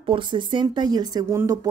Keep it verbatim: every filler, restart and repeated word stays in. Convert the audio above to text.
Por sesenta y el segundo por